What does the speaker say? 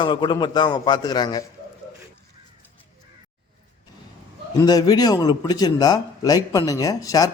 அவங்க குடும்பத்தை அவங்க பார்த்துக்கிறாங்க. இந்த வீடியோ உங்களுக்கு பிடிச்சிருந்தா லைக் பண்ணுங்கள், ஷேர்.